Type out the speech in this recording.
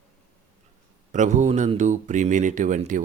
ప్రభువునందు ప్రియమైనటువంటి.